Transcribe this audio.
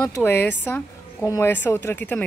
Tanto essa como essa outra aqui também.